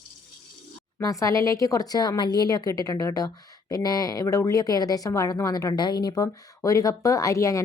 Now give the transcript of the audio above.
മസാലയിലേക്ക് കുറച്ച് മല്ലിയിലയൊക്കെ ഇട്ടിട്ടുണ്ട് കേട്ടോ. പിന്നെ ഇവിടെ ഉള്ളിയൊക്കെ ഏകദേശം വഴന്ന് വന്നിട്ടുണ്ട്. ഇനിയിപ്പം 1 കപ്പ് അരിയാണ് ഞാൻ.